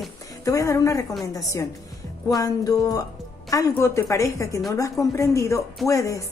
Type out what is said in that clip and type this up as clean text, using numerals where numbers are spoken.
Te voy a dar una recomendación. Cuando algo te parezca que no lo has comprendido, puedes